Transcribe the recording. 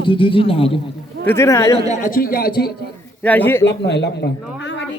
ถือที่หนาอยู่ ถือที่หาอยู่ ยาอาชิยาอาชิ ยาอาชิ รับหน่อยรับหน่อย